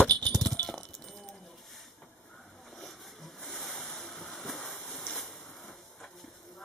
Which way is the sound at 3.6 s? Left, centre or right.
Centre.